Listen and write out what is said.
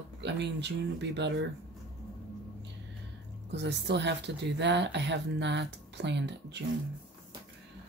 I mean, June would be better because I still have to do that. I have not planned June.